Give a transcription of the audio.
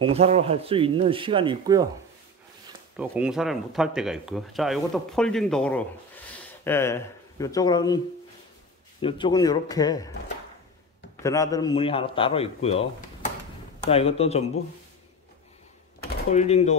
공사를 할 수 있는 시간이 있고요. 또 공사를 못 할 때가 있고요. 자, 이것도 folding door로, 예, 이쪽은 이렇게 드나드는 문이 하나 따로 있고요. 자, 이것도 전부 folding door.